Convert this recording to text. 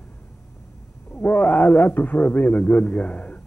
Well, I prefer being a good guy.